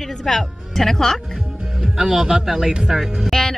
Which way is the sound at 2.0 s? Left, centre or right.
Centre.